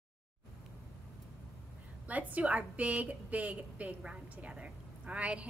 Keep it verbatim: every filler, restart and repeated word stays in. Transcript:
Let's do our big, big, big rhyme together. All right.